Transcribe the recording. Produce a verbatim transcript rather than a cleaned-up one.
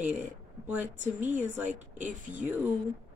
But to me, it's like, if you